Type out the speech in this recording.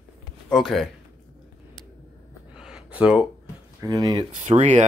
Okay. So you're gonna need 3S.